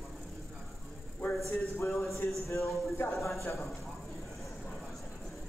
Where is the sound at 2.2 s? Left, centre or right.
Left.